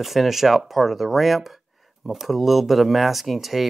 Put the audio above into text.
To finish out part of the ramp, I'm gonna put a little bit of masking tape.